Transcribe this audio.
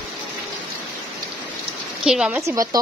ຄິດວ່າມັນຊິບໍ່ຕົ